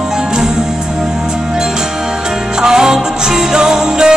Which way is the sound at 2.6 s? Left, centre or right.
Centre.